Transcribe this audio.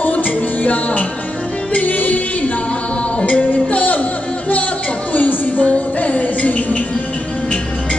嘴啊！你若会转，我绝对是无退心。